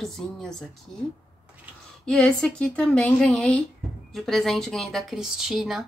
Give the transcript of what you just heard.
Florzinhas aqui. E esse aqui também ganhei de presente, ganhei da Cristina.